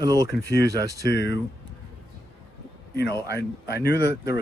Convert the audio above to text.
A little confused as to, you know, I knew that there